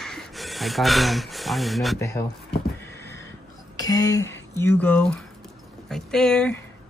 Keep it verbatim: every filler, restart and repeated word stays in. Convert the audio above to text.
Like, goddamn, I don't even know what the hell. Okay, you go right there.